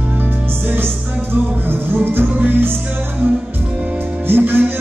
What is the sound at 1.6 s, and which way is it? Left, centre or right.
Music, right.